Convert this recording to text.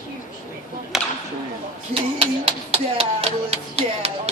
King Dabble.